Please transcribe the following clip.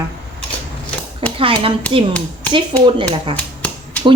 คล้ายๆน้ำจิ้มซีฟู้ดนี่แหละค่ะ ผู้